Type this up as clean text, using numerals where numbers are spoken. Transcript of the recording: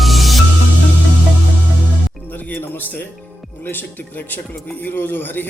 అందరికీ నమస్తే. మురళీశక్తి ప్రేక్షకులకు ఈరోజు హరిహర.